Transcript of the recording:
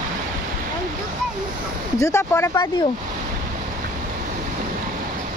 জুতা পরে পা দিও।